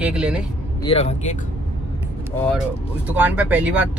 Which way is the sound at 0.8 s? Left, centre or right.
Left.